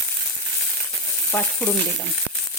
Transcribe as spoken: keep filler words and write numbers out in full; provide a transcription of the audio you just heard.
পাঁচ ফোড়ন দিলাম।